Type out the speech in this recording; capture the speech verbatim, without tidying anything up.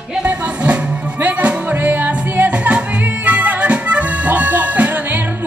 ¿Qué me pasó? Me enamoré, así es la vida. Tocó perder.